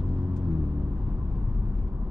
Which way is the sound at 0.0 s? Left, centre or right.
Centre.